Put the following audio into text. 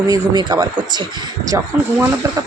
ঘুমিয়ে ঘুমিয়ে কাবার করছে। যখন ঘুমানোর দরকার।